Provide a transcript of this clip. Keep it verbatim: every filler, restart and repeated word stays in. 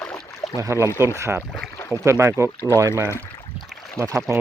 นะครับลำต้นขาดของเพื่อนบ้านก็ลอยมา มาทับของ